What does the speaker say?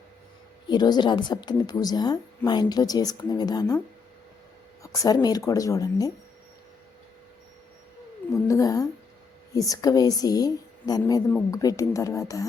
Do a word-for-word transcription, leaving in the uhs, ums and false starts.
ఈరోజు రథసప్తమి పూజ మా ఇంట్లో చేసుకునే విధానం ఒకసారి మీరు కూడా చూడండి. ముందుగా ఇసుక వేసి దాని మీద ముగ్గు పెట్టిన తర్వాత.